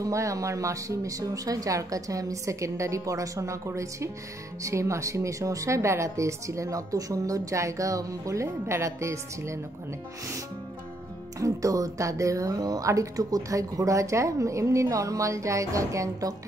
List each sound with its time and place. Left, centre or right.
0.0 s speech: right
11.3 s speech: right